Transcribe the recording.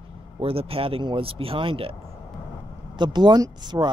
where the padding was behind it. The blunt thrust.